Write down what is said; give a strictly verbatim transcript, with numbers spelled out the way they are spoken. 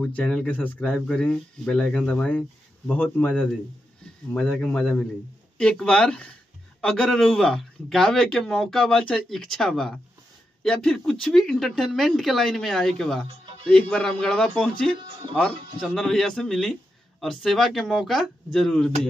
Channel के subscribe करी, bell icon दबाई, बहुत मजा दी, मजा के मजा मिली। एक बार अगर रउआ गावे के मौका बा चाहे इच्छा बा या फिर कुछ भी इंटरटेनमेंट के लाइन में आए के बा तो एक बार रामगढ़वा पहुंची और चंदन भैया से मिली और सेवा के मौका जरूर दी।